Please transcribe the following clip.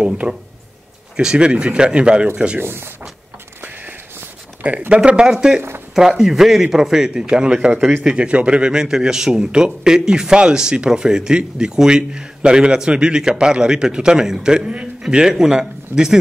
Scontro che si verifica in varie occasioni. D'altra parte, tra i veri profeti, che hanno le caratteristiche che ho brevemente riassunto, e i falsi profeti, di cui la rivelazione biblica parla ripetutamente, vi è una distinzione.